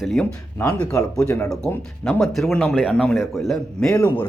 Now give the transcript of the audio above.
4 கால பூஜை நடக்கும். நம்ம திருவண்ணாமலை அண்ணாமலையார் கோயிலில் மேலும் ஒரு